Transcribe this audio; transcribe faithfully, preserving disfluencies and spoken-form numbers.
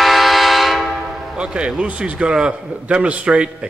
Okay, Lucy's gonna demonstrate a